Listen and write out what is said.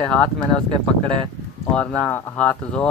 हाथ मैंने उसके पकड़े और ना हाथ जोर।